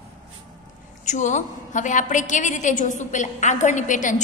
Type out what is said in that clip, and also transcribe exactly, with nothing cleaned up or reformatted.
જુઓ, હવે આપણે કેવી રીતે જોશું? પહેલાં આગળની પેટર્ન.